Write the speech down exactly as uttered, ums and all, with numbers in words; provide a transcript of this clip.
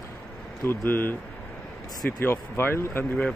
To the city of Vejle, and you have.